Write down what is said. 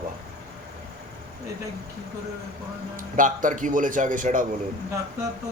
এটা কি করে করা যাবে? ডাক্তার কি বলেছে আগে সেটা বলুন। ডাক্তার তো।